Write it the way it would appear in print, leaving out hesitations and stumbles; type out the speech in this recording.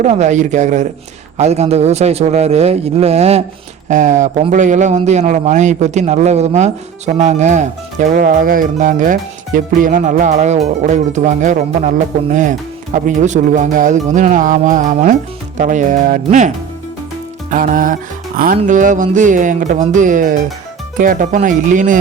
அந்த ஐயர் கேட்குறாரு. அதுக்கு அந்த விவசாயி சொல்கிறாரு, இல்லை பொம்பளைகள்லாம் வந்து என்னோடய மனைவி பற்றி நல்ல விதமாக சொன்னாங்க, எவ்வளோ அழகாக இருந்தாங்க, எப்படியெல்லாம் நல்லா அழகாக உடை உடுத்துவாங்க, ரொம்ப நல்ல பொண்ணு அப்படின்னு சொல்லி சொல்லுவாங்க. அதுக்கு வந்து நான் ஆமாம் ஆமான்னு தலையாட்டினேன். ஆனால் ஆண்கள்லாம் வந்து என்கிட்ட வந்து கேட்டப்போ நான் இல்லைன்னு.